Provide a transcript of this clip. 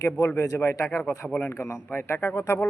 বলবে যে ভাই টাকার কথা বলেন কেন? ভাই টাকার কথা বল।